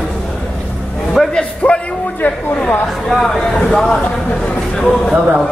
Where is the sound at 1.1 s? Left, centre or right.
Centre.